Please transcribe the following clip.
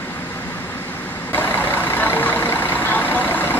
เอา